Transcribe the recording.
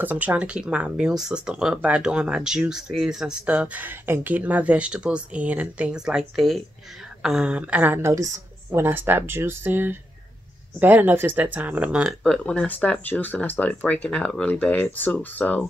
Because I'm trying to keep my immune system up by doing my juices and stuff and getting my vegetables in and things like that. And I noticed when I stopped juicing, bad enough it's that time of the month, but when I stopped juicing, I started breaking out really bad too. So